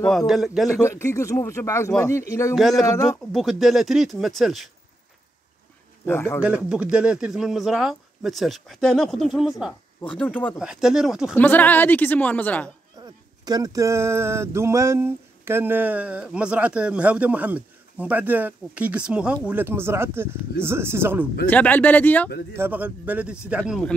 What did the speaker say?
قال لك كي قسموا في 87 إلى يوم قال لك بوك دا la retraite ما تسالش. قال لك بوك دا la retraite من المزرعة ما تسالش. حتى أنا خدمت في المزرعة. وخدمت مطر. حتى اللي روحت الخدمة. المزرعة هذه كيسموها المزرعة؟ كانت domaine، كان مزرعة مهاوده محمد، ومن بعد كي قسموها ولات مزرعة سي زغلول. تابعه البلدية؟ تابعه بلديه سيدي عبد المؤمن.